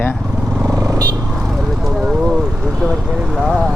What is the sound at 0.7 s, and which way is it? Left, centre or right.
Vehicle, right.